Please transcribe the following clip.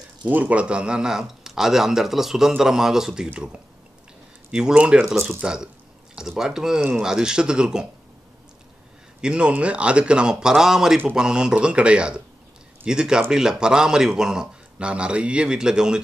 ஊர் குளத்துல இருந்தான்னா அது அந்த இடத்துல சுதந்திரமாக சுற்றிக்கிட்டு இருக்கும். இவ்வளோண்டு இடத்துல சுற்றாது, அது பாட்டுன்னு அது இஷ்டத்துக்கு இருக்கும். இன்னொன்று, அதுக்கு நம்ம பராமரிப்பு பண்ணணுன்றதும் கிடையாது. இதுக்கு அப்படி இல்லை, பராமரிப்பு பண்ணணும். நான் நிறைய வீட்டில் கவனிச்சு.